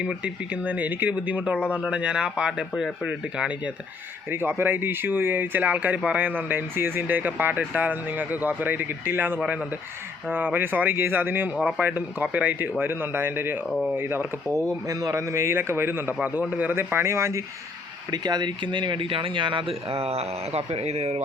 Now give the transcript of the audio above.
ബുദ്ധിമുട്ടിപ്പിക്കുന്നതിന് എനിക്കൊരു ബുദ്ധിമുട്ടുള്ളതുകൊണ്ടാണ് ഞാൻ ആ പാട്ട് എപ്പോഴും എപ്പോഴും ഇട്ട് കാണിക്കാത്തത്. എനിക്ക് കോപ്പിറൈറ്റ് ഇഷ്യൂ ചില ആൾക്കാർ പറയുന്നുണ്ട്, NCSന്റെയൊക്കെ പാട്ട് ഇട്ടാൽ നിങ്ങൾക്ക് കോപ്പിറൈറ്റ് കിട്ടില്ല എന്ന് പറയുന്നുണ്ട്. പക്ഷേ സോറി കേസ്, അതിനും ഉറപ്പായിട്ടും കോപ്പിറൈറ്റ് വരുന്നുണ്ട്. അതിന്റെ ഒരു ഇത് അവർക്ക് പോകും എന്ന് പറയുന്ന മെയിലൊക്കെ വരുന്നുണ്ട്. അപ്പോൾ അതുകൊണ്ട് വെറുതെ പണി വാങ്ങി പിടിക്കാതിരിക്കുന്നതിന് വേണ്ടിയിട്ടാണ് ഞാനത് കോപ്പി ഇത്.